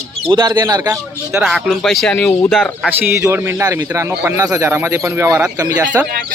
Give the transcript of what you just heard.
उधार देणार का? तर हाकलून पैसे आणि उधार अशी ही जोड मिळणार आहे मित्रांनो 50,000मध्ये, पण व्यवहारात कमी जास्त.